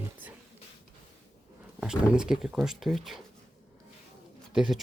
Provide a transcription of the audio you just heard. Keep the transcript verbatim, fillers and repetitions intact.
А штани скільки коштують?